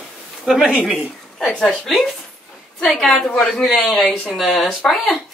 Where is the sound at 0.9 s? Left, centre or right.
Centre.